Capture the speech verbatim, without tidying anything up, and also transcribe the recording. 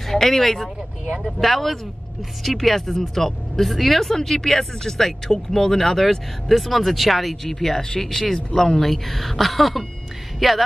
Anyways, that was, this G P S doesn't stop. This is, you know, some G P S's just like talk more than others. This one's a chatty G P S. She, she's lonely. Um, yeah, that.